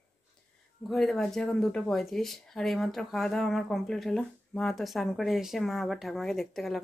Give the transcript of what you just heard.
ঘড়িতে বাজছে এখন 2:35, আর এইমাত্র খাওয়া দাওয়া আমার কমপ্লিট হলো। মা তো স্নান করে এসে মা আবার ঠাকুমাকে দেখতে গেল।